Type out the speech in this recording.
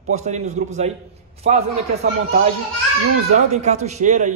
Postando aí nos grupos aí, fazendo aqui essa montagem e usando em cartucheira.